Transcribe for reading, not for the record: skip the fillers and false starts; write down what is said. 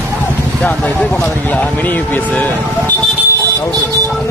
அந்த இது கொண்டாந்துருக்கீங்களா? Mini UPS.